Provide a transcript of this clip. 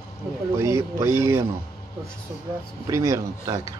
По иену. Примерно так.